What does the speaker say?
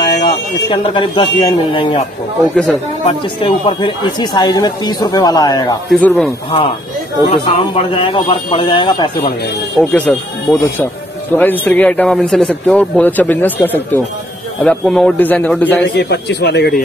आएगा, इसके अंदर करीब 10 डिजाइन मिल जाएंगे आपको। Okay sir. 25 से ऊपर फिर इसी साइज में 30 रुपए वाला आएगा। 30 रुपए में? हाँ। Okay sir. काम बढ़ जाएगा, वर्क बढ़ जाएगा, पैसे बढ़ जाएंगे। ओके सर, बहुत अच्छा। तो गाइस इस तरह के आइटम आप इनसे ले सकते हो और बहुत अच्छा बिजनेस कर सकते हो। अभी आपको मैं और डिजाइन देखिए 25 वाले के।